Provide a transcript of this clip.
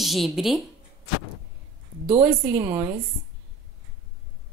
Gengibre, 2 limões.